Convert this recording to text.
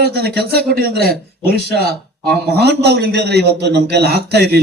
ಜನ ಕೆಲಸ ಕೊಟ್ಟಿದ್ರೆ ಬಹುಶಃ ಆ ಮಹಾನ್ ಭಾವರು ಇಲ್ಲದೆ ಇವತ್ತು ನಮ್ ಕೈಲಿ ಆಗ್ತಾ ಇರ್ಲಿಲ್ಲ.